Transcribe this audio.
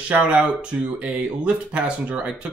Shout out to a Lyft passenger I took.